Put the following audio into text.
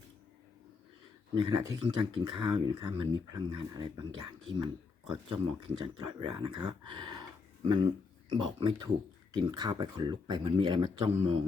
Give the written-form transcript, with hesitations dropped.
ในขณะที่คิงจังกินข้าวอยู่นะคะ มันมีพลังงานอะไรบางอย่างที่มันคอยจ้องมองคิงจังตลอดเวลานะคะ มันบอกไม่ถูกกินข้าวไปขนลุกไป มันมีอะไรมาจ้องมอง